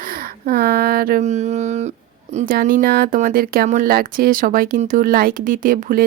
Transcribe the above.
আর জানি না তোমাদের কেমন লাগছে, সবাই কিন্তু লাইক দিতে ভুলে।